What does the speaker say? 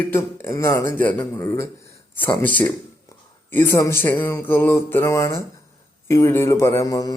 കിട്ടും എന്നാണ് ജനങ്ങളുടെ സംശയം. ഈ സംശയങ്ങൾക്കുള്ള ഉത്തരമാണ് ഈ വീഡിയോയിൽ പറയാൻ പോകുന്നത്.